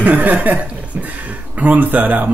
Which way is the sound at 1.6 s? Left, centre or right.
Right.